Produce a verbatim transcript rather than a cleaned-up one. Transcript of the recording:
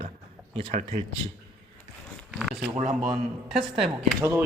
이게 잘 될지. 그래서 이걸 한번 테스트 해볼게요. 저도.